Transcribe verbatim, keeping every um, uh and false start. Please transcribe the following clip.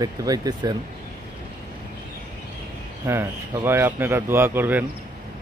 দেখতে পাইতেছেন। হ্যাঁ, সবাই আপনারা দোয়া করবেন।